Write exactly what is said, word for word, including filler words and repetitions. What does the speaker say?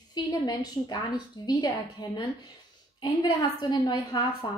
Viele Menschen gar nicht wiedererkennen. Entweder hast du eine neue Haarfarbe,